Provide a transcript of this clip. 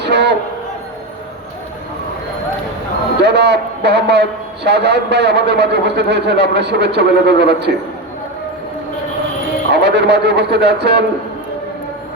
জনাব মোহাম্মদ শাহজাহান ভাই আমাদের মাঝে উপস্থিত হয়েছেন, আমরা শুভেচ্ছা অভিনন্দন জানাচ্ছি। আমাদের মাঝে উপস্থিত আছেন।